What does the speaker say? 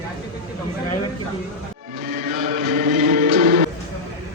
Driver किती?